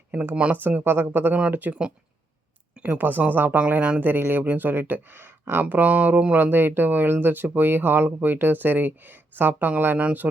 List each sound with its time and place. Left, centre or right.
0.1 s speech: right
3.0 s speech: right
4.0 s speech: right